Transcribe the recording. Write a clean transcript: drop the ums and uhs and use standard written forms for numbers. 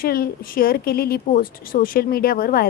Share केलेली post social मीडियावर viral.